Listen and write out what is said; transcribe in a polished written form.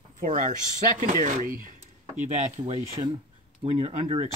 For our secondary evacuation, when you're under